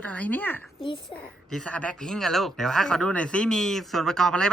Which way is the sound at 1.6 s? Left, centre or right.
Left.